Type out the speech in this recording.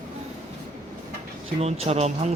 신혼처럼.